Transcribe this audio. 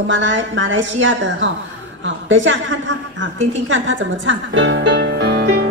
马来西亚的哈，好，等一下看他啊，听听看他怎么唱。